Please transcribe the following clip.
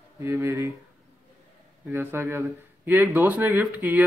ये मेरी, जैसा कि ये एक दोस्त ने गिफ्ट की है।